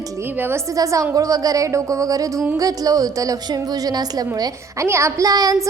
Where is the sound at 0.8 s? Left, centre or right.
Right.